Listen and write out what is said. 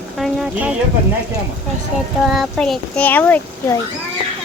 ઘણો થાય. એક જ નાખી આમાં. પછી તો આપણે તો આવું જ જોઈએ.